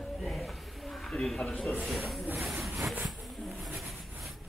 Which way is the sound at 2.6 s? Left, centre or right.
Centre.